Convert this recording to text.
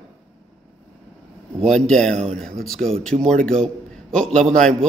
One down. Let's go. Two more to go. Oh, level 9.